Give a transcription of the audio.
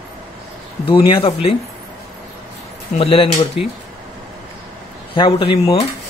दोन्ही हात आपले मधल्या लाईनवरती, ह्या बोटाने म.